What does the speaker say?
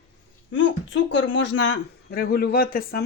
Ну, цукор можна регулювати.